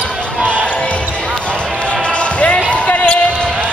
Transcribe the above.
しっかり。